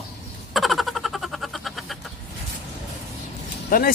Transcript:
Tanay.